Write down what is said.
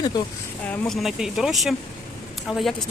То можна знайти і дорожче, але якісні.